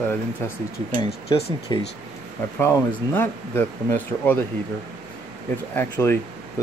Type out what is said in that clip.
I didn't test these two things, just in case my problem is not the thermistor or the heater, it's actually the